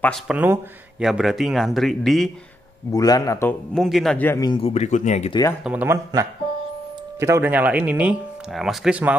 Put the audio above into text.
Pas penuh ya berarti ngantri di bulan atau mungkin aja minggu berikutnya gitu ya teman-teman. Nah, kita udah nyalain ini. Nah, Mas Kris mau